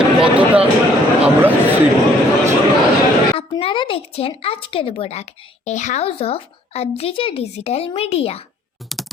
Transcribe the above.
কতটা আমরা ফিট। আপনারা দেখছেন আজকের Barak, a house of Adrija digital media.